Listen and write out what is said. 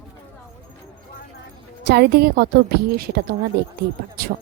চারিদিকে কত ভিড় সেটা তোমরা দেখতেই পাচ্ছ।